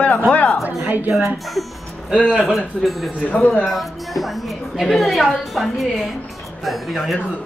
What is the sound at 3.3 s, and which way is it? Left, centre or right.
Speech, left.